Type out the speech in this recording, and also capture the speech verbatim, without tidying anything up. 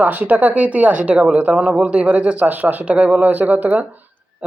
আশি টাকাকেই তুই আশি টাকা বলে, তার মানে বলতেই পারি যে চারশো আশি টাকায় বলা হয়েছে কত টাকা?